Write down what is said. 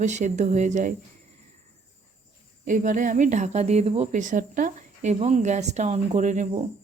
সেদ্ধ হয়ে যায়। এবারে আমি ঢাকা দিয়ে দেবো প্রেশারটা এবং গ্যাসটা অন করে নেব।